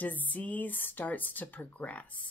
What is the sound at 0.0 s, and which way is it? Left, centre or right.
Speech, left.